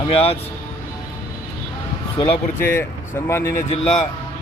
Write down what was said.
आम्ही आज सोलापूरचे सन्माननीय जिल्हा